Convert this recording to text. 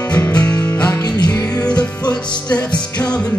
I can hear the footsteps coming.